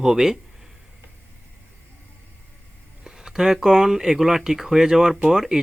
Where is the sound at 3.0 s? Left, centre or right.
Centre.